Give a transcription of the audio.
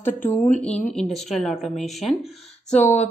The tool in industrial automation. So